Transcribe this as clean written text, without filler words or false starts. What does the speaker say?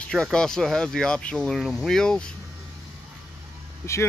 This truck also has the optional aluminum wheels. This unit